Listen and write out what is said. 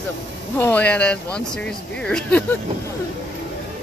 Oh yeah, that's one serious beard.